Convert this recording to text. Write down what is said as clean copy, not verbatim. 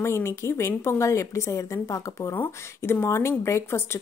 நம்ம இன்றைக்கி வெண்பொங்கல் எப்படி செய்கிறதுன்னு பார்க்க போகிறோம். இது மார்னிங் பிரேக்ஃபாஸ்ட்டுக்கு.